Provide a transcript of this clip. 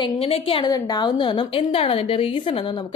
എങ്ങനെയൊക്കെയാണ് ഇത് ഉണ്ടാവുന്നതെന്നും എന്താണ് അതിന്റെ റീസൺ എന്നും നമുക്ക്